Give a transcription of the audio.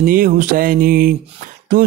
Husaini. तू।